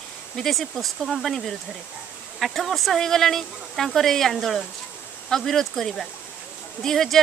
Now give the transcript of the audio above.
ବିଦେଶୀ POSCO company ବିରୁଦ୍ଧରେ। 8 ବର୍ଷ ହେଇଗଲାଣି ତାଙ୍କର ଏଇ ଆନ୍ଦୋଳନ ଆଉ ବିରୋଧ କରିବା। 2000।